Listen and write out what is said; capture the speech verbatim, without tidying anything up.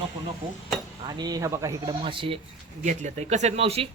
नको नको. आणि ह्या बघा, इकडे मासे घेतले तर कसे आहेत मावशी?